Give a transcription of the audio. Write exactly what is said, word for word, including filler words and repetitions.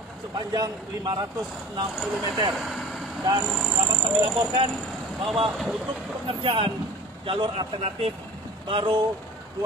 Sepanjang lima ratus enam puluh meter. Dan dapat kami laporkan bahwa untuk pengerjaan jalur alternatif baru.